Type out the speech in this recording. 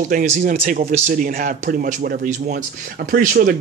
Thing is he's going to take over the city and have pretty much whatever he wants. I'm pretty sure the